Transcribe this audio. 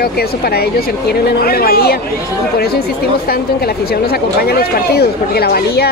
Creo que eso para ellos tiene una enorme valía y por eso insistimos tanto en que la afición nos acompañe a los partidos, porque la valía.